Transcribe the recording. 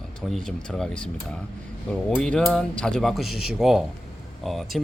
돈이 좀 들어가겠습니다. 그리고 오일은 자주 바꾸시고.